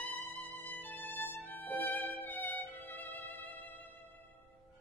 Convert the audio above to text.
(no speech)